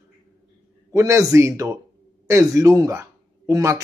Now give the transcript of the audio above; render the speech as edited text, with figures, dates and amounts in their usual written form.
Kunezinto ezilunga uma.